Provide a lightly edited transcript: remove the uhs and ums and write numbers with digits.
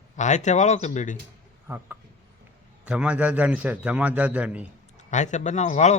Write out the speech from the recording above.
હાથે વાળો કે બીડી? આ ધમા દાદાની છે, ધમા દાદાની. હાથે બનાવો, વાળો.